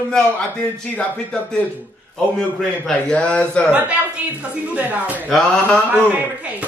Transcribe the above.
No, I didn't cheat. I picked up this one. Oatmeal cream pie. Yes, sir. But that was easy because he knew that already. Uh-huh. My favorite cake.